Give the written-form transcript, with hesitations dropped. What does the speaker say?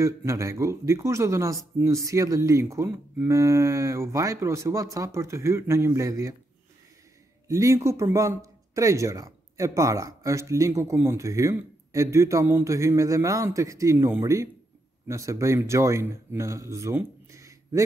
Në rregull, dikush do të na sjellë linkun me Viber ose WhatsApp për të hyrë në një mbledhje. Linku përmban tre gjëra. E para është linku ku mund të hyjmë, e dyta mund të hyjmë edhe me anë të këtij numri, nëse bëjmë join në Zoom.